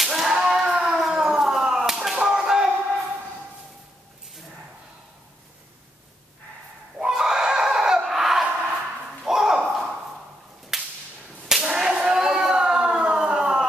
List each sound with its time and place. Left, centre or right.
0.0 s a sound: centre
0.3 s a sound: centre
1.1 s whip: centre
2.2 s slap: centre
7.0 s chicken: centre
8.0 s laughter: centre
8.7 s thump: centre
9.7 s a sound: centre
10.7 s whip: centre
11.4 s cat: centre